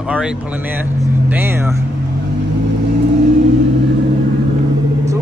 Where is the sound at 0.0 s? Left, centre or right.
Centre.